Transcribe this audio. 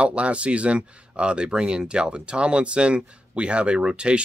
Out last season. They bring in Dalvin Tomlinson. We have a rotation.